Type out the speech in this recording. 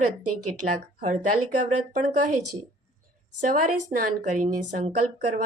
વ્રતને કેટલાક હરતાલિકા વ્રત પણ કહે છે. સવારે સ્નાન કરીને સંકલ્પ કરવા.